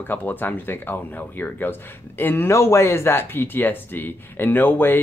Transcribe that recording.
A couple of times you think, oh no, here it goes. In no way is that PTSD. In no way